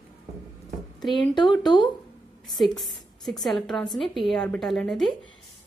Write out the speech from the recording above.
3 into 2 6, 6 ఎలక్ట్రాన్స్ని P orbital అనేది.